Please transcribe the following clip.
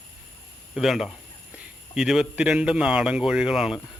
ഇത് കണ്ടോ, 22 നാടൻ കോഴികളാണ്.